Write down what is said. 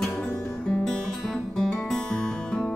(no speech)